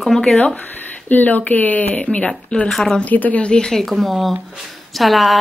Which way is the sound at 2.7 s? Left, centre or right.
Centre.